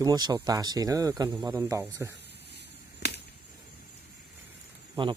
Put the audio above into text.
Twb muab sau tas si na, kaj ntug npaj tuaj ntaus xwb. Npaj no.